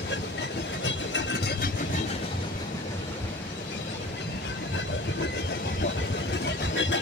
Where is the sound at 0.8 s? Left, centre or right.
Left.